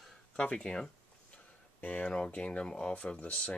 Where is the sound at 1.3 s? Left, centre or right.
Left.